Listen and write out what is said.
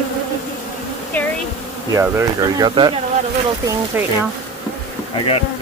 Carrie? Yeah, there you go. You got that? I got a lot of little things right now. I got.